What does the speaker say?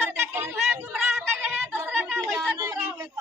गुमराह कर रहे हैं, दूसरे का वैसे गुमराह।